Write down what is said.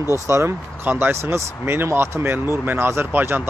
Dostlarım, kandaysınız? Benim adım Elnur, mən Azərbaycandan.